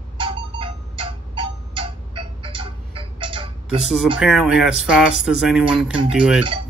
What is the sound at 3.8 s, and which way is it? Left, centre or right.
Speech, centre.